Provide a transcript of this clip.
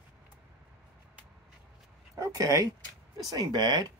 Okay, this ain't bad.